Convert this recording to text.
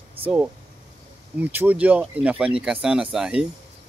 So mchujo inafanyika sana saa hii.